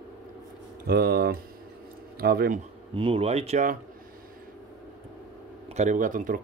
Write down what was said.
Avem nulul aici, care e băgat într-o